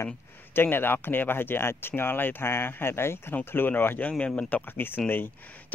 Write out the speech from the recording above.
អញ្ចឹងអ្នកទាំងអស់គ្នាប្រហែលជាអាចឆ្ងល់ហើយថាហេតុអីក្នុងខ្លួនរបស់យើងមានបន្ទុកអគ្គិសនី។